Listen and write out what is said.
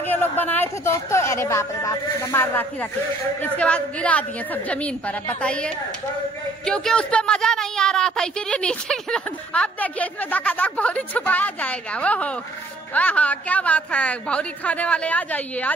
ये लोग बनाए थे दोस्तों, अरे बाप रे बाप, मार राखी राखी। इसके बाद गिरा दिए सब जमीन पर। अब बताइए, क्योंकि उस पर मजा नहीं आ रहा था इसीलिए नीचे गिरा। अब देखिए इसमें धकाधक भौरी छुपाया जाएगा। वो हो हाँ, क्या बात है, भौरी खाने वाले आ जाइए।